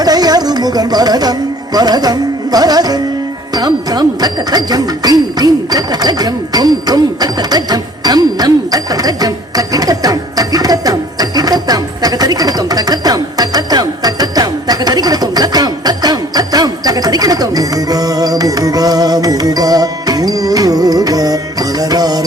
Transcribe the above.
ஆறுமுகன் வரதன் வரதன் வரதன். தாம் தாம் தக்க தஜம் தீம் தீம் தக்க தஜம் தும் தும் தக்க தஜம் நம் நம் தக்க தஜம் தக்கிட்டத்தாம் தக்கிட்டத்தாம் தக்கிட்டத்தாம் தக தரிக்கிடத்தும் தக்கத்தாம் தக்கத்தாம் தக்கத்தாம் தக தரிக்கிடத்தும் தத்தாம் தத்தாம் தத்தாம் தக தரிக்கிடத்தும். முருகா முருகா முருகா முருகா மலரார்.